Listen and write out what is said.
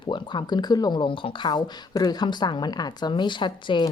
ผวนความขึ้นขึ้นลงลงของเขา หรือคำสั่งมันอาจจะไม่ชัดเจน